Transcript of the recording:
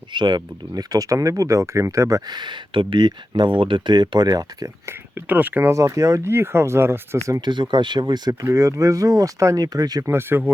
Що я буду? Ніхто ж там не буде, окрім тебе, тобі наводити порядки. Трошки назад я од'їхав, зараз це з МТЗюка ще висиплю і одвезу останній причіп на сьогодні.